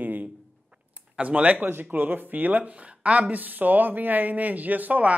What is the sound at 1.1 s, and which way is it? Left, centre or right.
Speech, right.